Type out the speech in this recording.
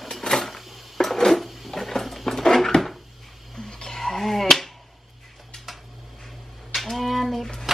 Okay. And the